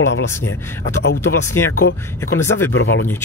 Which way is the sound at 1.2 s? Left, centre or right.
Centre.